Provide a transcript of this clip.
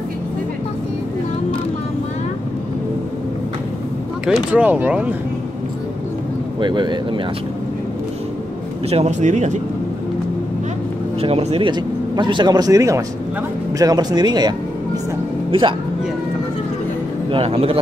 Kasih nama Mama. Can we draw around? Wait, wait, wait. Let me ask. Bisa gambar sendiri nggak sih? Bisa gambar sendiri nggak sih? Mas bisa gambar sendiri nggak, Mas? Kenapa? Bisa gambar sendiri nggak ya? Bisa. Bisa? Iya, kalau saya bisa. Gimana? Ambil kertas.